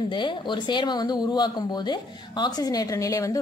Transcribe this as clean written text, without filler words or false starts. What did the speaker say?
ஒரு சேர்மம் வந்து உருவாக்கும் போது ஆக்சிஜனேற்ற நிலை வந்து